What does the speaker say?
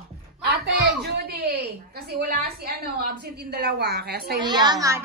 Ate Judy, kasi wala si ano, absent yung dalawa, kaya sa'yo yan. Kaya nga.